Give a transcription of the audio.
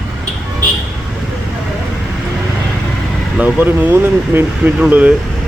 നമുക്കൊരു 3 മിനിറ്റിനുള്ളിൽ.